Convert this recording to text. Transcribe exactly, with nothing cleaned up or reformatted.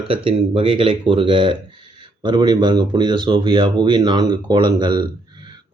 வகைகளை கூறுக. மறுபடியும் பாருங்கள், புனித சோஃபியா, புவியின் நான்கு கோளங்கள்.